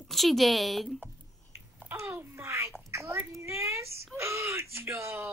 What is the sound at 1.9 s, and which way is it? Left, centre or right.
Speech, right.